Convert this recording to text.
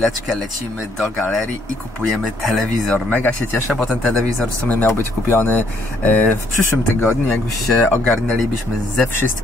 Chwileczkę lecimy do galerii i kupujemy telewizor. Mega się cieszę, bo ten telewizor w sumie miał być kupiony w przyszłym tygodniu, jak już się ogarnęlibyśmy ze wszystkim.